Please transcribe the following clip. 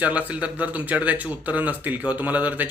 विचारला असेल तर जर तुमच्याकडे त्याची उत्तरं नसतील किंवा तुम्हाला जर त्याची